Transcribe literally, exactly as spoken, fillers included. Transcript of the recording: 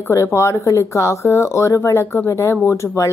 குறைபாடுகளுக்காக ஒரு வழக்கம் என மூன்று.